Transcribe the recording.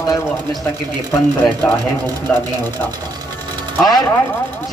है वो हमेशा के लिए बंद रहता है, वो खुला नहीं होता। और।